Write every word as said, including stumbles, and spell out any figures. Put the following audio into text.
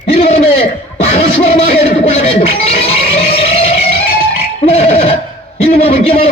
இருவருமே பரஸ்பரமாக எடுத்துக்கொள்ள வேண்டும். இன்னும் ஒரு முக்கியமான.